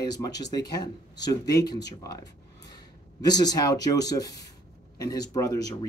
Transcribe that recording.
as much as they can so they can survive. This is how Joseph and his brothers are